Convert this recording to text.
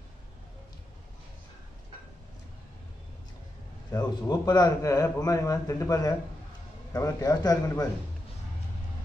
சூப்பராக இருக்குது. பூமாரி வந்து திண்டு பாரு, எவ்வளோ டேஸ்ட்டாக இருக்குன்னு பாரு.